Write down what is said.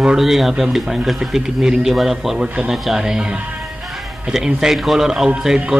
हो जाए। यहाँ पे आप डिफाइन कर सकते हैं कितनी रिंग के बाद आप फॉरवर्ड करना चाह रहे हैं। अच्छा, इनसाइड कॉल और आउटसाइड कॉल।